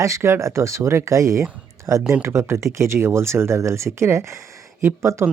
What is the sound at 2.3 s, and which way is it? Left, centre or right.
Speech, right.